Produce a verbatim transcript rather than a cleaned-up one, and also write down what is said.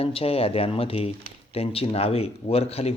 याद्यांमध्ये त्यांची नावे वरखाली.